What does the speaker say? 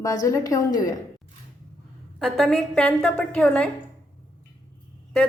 बाजूला ठेवून देऊया. आता मी एक पॅन तापत ठेवला आहे. त्यात.